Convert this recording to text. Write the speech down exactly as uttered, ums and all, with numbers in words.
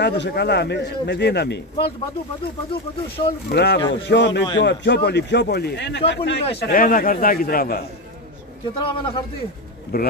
Κάτωσε καλά, με, με δύναμη. Βάλ' το παντού, παντού, παντού, παντού, σε όλο το. Μπράβο, πιο, με, πιο, πιο πολύ, πιο πολύ. Πιο πολύ μέσα. Ένα χαρτάκι τραβά. Και τράβα ένα χαρτί. Μπράβο.